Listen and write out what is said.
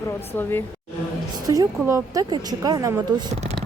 Вроцлаві. Стою коло аптеки, чекаю на матусю.